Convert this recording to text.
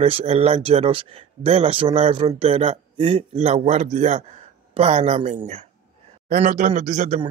Lancheros de la zona de frontera y la Guardia Panameña. En otras noticias del